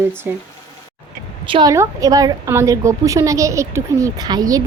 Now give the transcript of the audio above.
হয়েছে। চলো এবার আমাদের গোপুসোনাকে একটুখানি খাইয়ে।